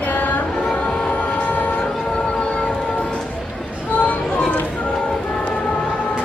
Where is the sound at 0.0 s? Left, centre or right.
Left.